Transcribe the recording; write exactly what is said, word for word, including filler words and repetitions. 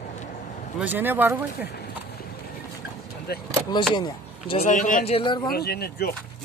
Вложение барбы, байке? Кандай? Вложение. Жасай турган жерлер барбы? Вложение жок.